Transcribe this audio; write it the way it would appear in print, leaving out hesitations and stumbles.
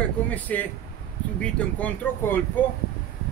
È come se subite un controcolpo.